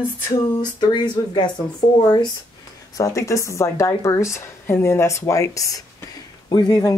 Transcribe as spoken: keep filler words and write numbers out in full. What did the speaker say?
Twos, threes, we've got some fours. So I think this is like diapers, and then that's wipes. We've even